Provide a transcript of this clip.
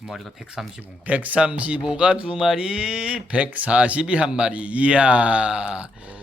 두 마리가 135인가? 135가 두 마리, 140이 한 마리. 이야.